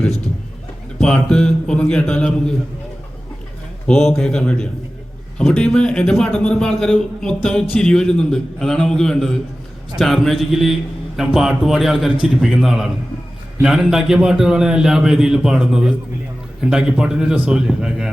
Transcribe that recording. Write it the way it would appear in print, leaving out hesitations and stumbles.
ഇഷ്ടം. പാട്ട് ഒന്നും കേട്ടാലോ നമുക്ക്? ഓ, കേൾക്കാൻ റെഡിയാണ്. അപ്പോൾ ടീം, എന്റെ പാട്ടെന്ന് പറയുമ്പോൾ ആൾക്കാർ മൊത്തം ചിരി വരുന്നുണ്ട്. അതാണ് നമുക്ക് വേണ്ടത്. സ്റ്റാർ മാജിക്കിൽ ഞാൻ പാട്ട് പാടി ആൾക്കാർ ചിരിപ്പിക്കുന്ന ആളാണ്. ഞാൻ ഉണ്ടാക്കിയ പാട്ടുകളാണ് എല്ലാ വേദിയിലും പാടുന്നത്. ഉണ്ടാക്കിയ പാട്ടിന് രസമില്ലേ?